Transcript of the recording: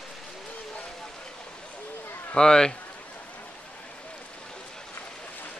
Hi.